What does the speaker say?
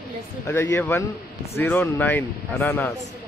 अच्छा, ये 109 अनानास।